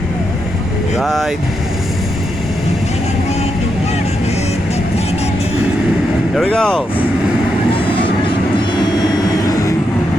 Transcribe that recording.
Right. Here we go.